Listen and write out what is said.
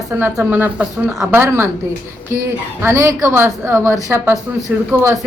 शासनाचा मनापासून आभार मानते की अनेक वर्षापासून सिडकोवासी.